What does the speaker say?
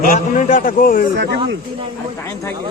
1 minute একটা গোল।